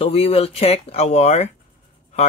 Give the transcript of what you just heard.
So we will check our